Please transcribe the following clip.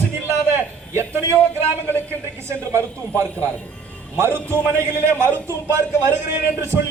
இல்லாத எத்தனையோ கிராமங்களுக்கு இன்றைக்கு சென்று மருத்துவம் பார்க்கிறார்கள். மருத்துவமனைகளிலே மருத்துவம் பார்க்க வருகிறேன் என்று சொல்லி.